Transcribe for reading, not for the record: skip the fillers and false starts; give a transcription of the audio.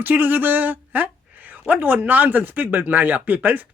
இருக்குது. What one nonsense people man, peoples.